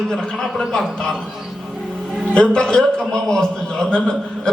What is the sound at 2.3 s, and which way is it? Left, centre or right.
A man's voice, centre.